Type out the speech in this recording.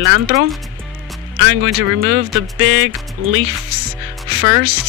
Cilantro. I'm going to remove the big leaves first.